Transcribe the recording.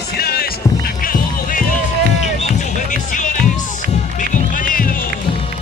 Felicidades a cada uno de ellos y muchas bendiciones, mi compañero.